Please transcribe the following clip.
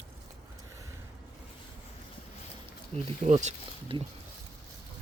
এদিকেও আছে।